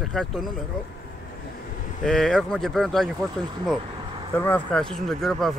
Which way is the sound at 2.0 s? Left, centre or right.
Centre.